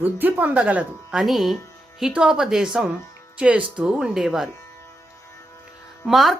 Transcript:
వృద్ధి పొందగలదు అని హితోపదేశం చేస్తూ ఉండేవారు.